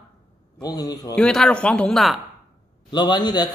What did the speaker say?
我跟你说，因为它是黄铜的。老板，你再。